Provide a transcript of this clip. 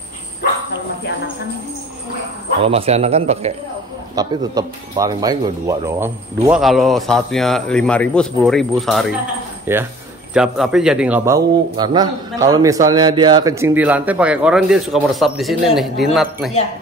Kalau masih anakan. Kalau masih anakan pakai, tapi tetap paling baik gue dua doang. Dua kalau satunya 5.000, 10.000 sehari, ya. Tapi jadi nggak bau karena kalau misalnya dia kencing di lantai pakai koran dia suka meresap di sini nih, di nat nih.